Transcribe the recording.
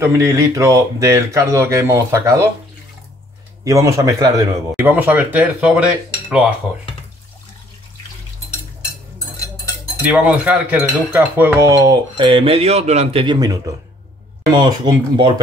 Mililitros del caldo que hemos sacado y vamos a mezclar de nuevo. Y vamos a verter sobre los ajos. Y vamos a dejar que reduzca a fuego medio durante 10 minutos. Tenemos un bol.